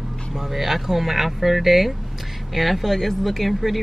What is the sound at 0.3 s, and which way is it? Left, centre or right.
Speech, centre.